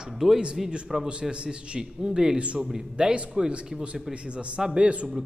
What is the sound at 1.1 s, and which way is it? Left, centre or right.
Speech, right.